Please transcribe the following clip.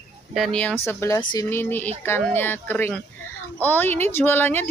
Dan yang sebelah sini nih ikannya kering. Oh, ini jualannya.